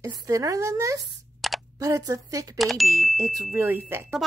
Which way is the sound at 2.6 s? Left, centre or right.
Centre.